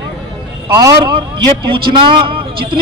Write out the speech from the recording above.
और ये पूछना जितनी।